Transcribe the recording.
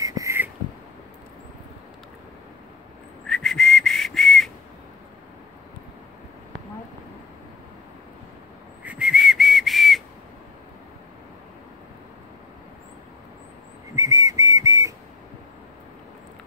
(no speech)